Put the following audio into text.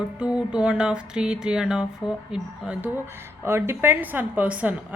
2, 2.5, 3, 3.5, ಅದು depends on person.